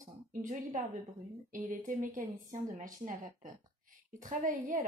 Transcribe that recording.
Ans, une jolie barbe brune, et il était mécanicien de machines à vapeur. Il travaillait à la